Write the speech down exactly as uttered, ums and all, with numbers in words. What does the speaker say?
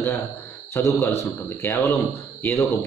చదువుకోవాల్సి ఉంటుంది. కేవలం ఏదో ఒక.